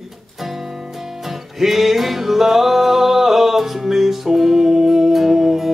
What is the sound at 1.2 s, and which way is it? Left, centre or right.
Music, centre.